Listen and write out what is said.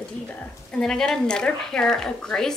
Diva. And then I got another pair of gray